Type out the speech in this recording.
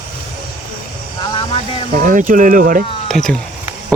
একা একাই চলে এলো ঘরে। তাই তো।